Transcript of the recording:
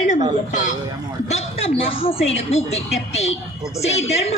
శరణమయ్యప్ప. భక్త మహాశైలకు విజ్ఞప్తి. శ్రీ ధర్మ.